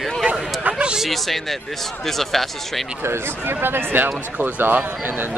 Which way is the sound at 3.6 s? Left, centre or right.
Right.